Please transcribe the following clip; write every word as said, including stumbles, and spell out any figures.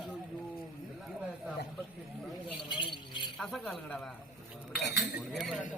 ஐயோ, இந்த கீழே ஐம்பத்தி எட்டு நாள். கசக்காலுங்கடா.